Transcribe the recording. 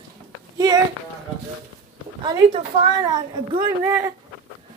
Here, I need to find a good net.